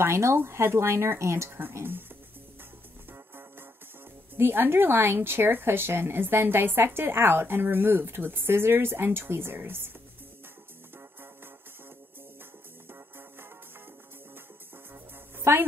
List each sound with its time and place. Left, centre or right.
0.0 s speech: right
1.6 s a woman's voice: right
3.1 s music: right
4.4 s a woman's voice: right
15.3 s music: right